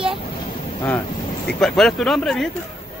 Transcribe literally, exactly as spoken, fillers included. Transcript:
Ah, ¿y cuál, cuál es tu nombre, mijito?